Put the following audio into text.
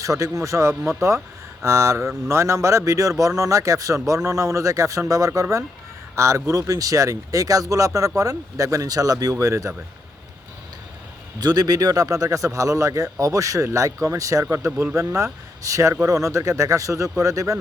সঠিক মতো। আর 9 নম্বরে ভিডিওর বর্ণনা, ক্যাপশন, বর্ণনা অনুযায়ী ক্যাপশন ব্যবহার করবেন। আর গ্রুপিং, শেয়ারিং, এই কাজগুলো আপনারা করেন, দেখবেন ইনশাল্লাহ ভিউ বেড়ে যাবে। যদি ভিডিওটা আপনাদের কাছে ভালো লাগে অবশ্যই like, comment, share করতে ভুলবেন না। শেয়ার করে অন্যদেরকে দেখার সুযোগ করে দিবেন।